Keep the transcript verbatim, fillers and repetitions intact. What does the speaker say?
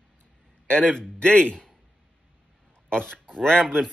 And if they are scrambling